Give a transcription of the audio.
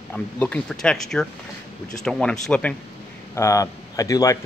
I'm looking for texture. We just don't want them slipping. I do like